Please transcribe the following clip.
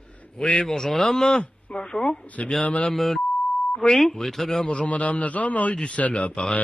Oui, bonjour madame. Bonjour. C'est bien madame? Oui. Oui, très bien, bonjour madame. Nazar Marie Dussel, appareil.